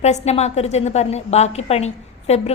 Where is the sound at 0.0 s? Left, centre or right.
Left.